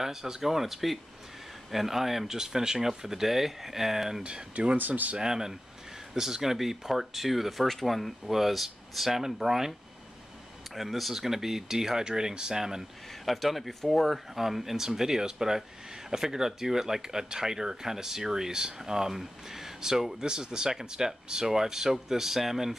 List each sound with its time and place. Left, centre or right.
0.0 s speech: centre
4.2 s speech: right
4.7 s speech: right
5.1 s speech: centre
13.2 s speech: centre